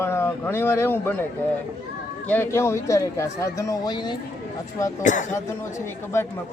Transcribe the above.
પણ ઘણીવાર એવું બને કે ક્યારેક એવું વિચારે કે આ સાધનો હોય નહીં અથવા તો સાધનો છે એ કબાટમાં.